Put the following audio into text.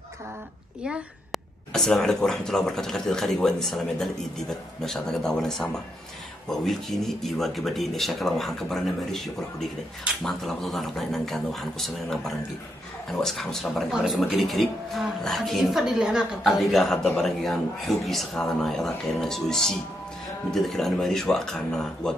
Ka ya. Asalaamu calaykum waraxmatullahi wabarakatu. Kharteeda khaliga waa idin salaamay dal iyo dibad meeshaad naga daawanaysaanba. Waa wiilkiini iyo waa gabadhiini. Sheekadan waxaan ka baranay Maariish iyo Qurux ku Dhiigle. Maanta labadoodaan rabnaa inaan gaadno. Waxaan ku sameynanaa prank. Ani waa iska xanuunsanaa, prank ma geli kari, laakiin fadhi le anaa qayb. Adiga hadda prankigan xooggiisa qaadanayo, adaa qeylinaysa oo c. Midada kale, ani Maariish waa aqaanaa, waa.